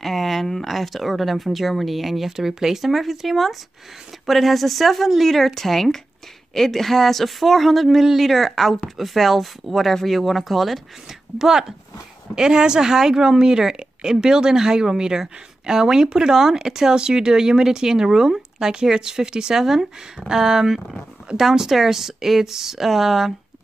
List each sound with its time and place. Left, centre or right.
0.0 s a woman's voice: centre
11.3 s speech: centre
12.4 s speech: right
19.6 s speech: centre